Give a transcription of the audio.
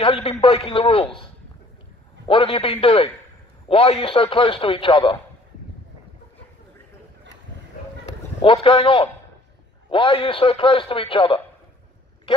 Have you been breaking the rules? What have you been doing? Why are you so close to each other? What's going on? Why are you so close to each other?